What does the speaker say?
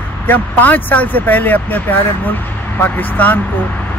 कि हम 5 साल से पहले अपने प्यारे मुल्क पाकिस्तान को।